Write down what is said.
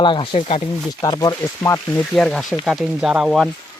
ঘাসের কাটিং, তারপর smart Napier ঘাসের কাটিং, জারা 1।